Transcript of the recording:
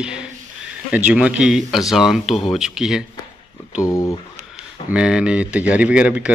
जुमा की अज़ान तो हो चुकी है, तो मैंने तैयारी वगैरह भी कर।